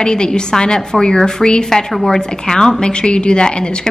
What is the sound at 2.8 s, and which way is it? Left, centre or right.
A woman's voice, left.